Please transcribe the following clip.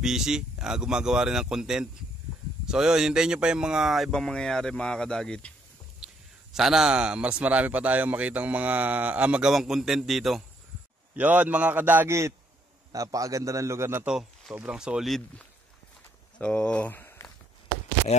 Busy, gumagawa rin ng content. So yun, hintayin nyo pa yung mga ibang mangyayari mga kadagit. Sana mas marami pa tayong makitang mga magawang content dito. Yon mga kadagit, napakaganda ng lugar na to. Sobrang solid. So, ayan.